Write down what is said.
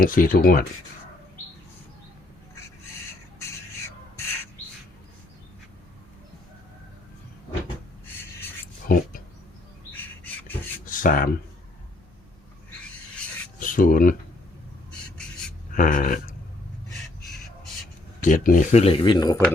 สี่ทุกงวด 6 3 0 5 7 นี่คือเลขวินของเพิ่น